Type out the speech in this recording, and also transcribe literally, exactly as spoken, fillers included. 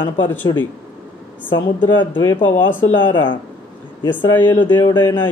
కనపరచుడి. సముద్ర ద్వీపవాసులారా, ఇశ్రాయేలు దేవుడైన.